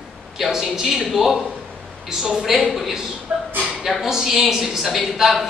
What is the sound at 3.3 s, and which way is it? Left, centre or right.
A woman's voice, centre.